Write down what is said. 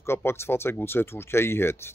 Կապակցված է գուցե Թուրքիայի հետ։